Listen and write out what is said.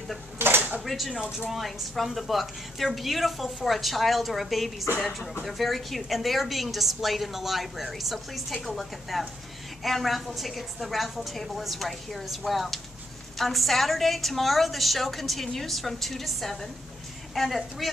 The original drawings from the book. They're beautiful for a child or a baby's bedroom. They're very cute, and they are being displayed in the library, so please take a look at them. And raffle tickets, the raffle table is right here as well. On Saturday, tomorrow, the show continues from 2 to 7, and at 3